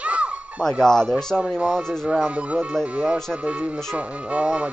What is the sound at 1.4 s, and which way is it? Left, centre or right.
Speech, centre.